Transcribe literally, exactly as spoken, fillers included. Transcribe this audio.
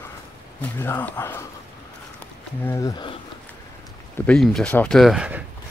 Maybe that. Yeah, the, the beams are sort of.